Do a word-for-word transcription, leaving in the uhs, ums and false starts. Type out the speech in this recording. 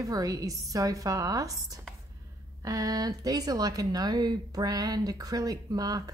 Delivery is so fast. And these are like a no brand acrylic marker.